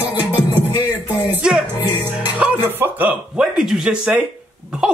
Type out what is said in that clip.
Talking about no headphones. Yeah. Hold the fuck up. What did you just say?